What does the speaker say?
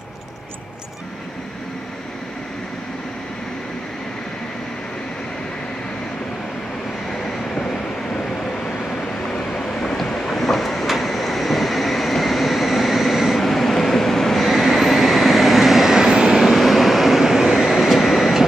(no speech)